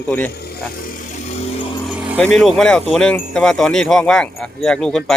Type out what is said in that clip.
ตัวนี้อ่ะ เคยมีลูกมาแล้วตัวหนึ่งแต่ว่าตอนนี้ท้องว่างอ่ะแยกลูกขึ้นไป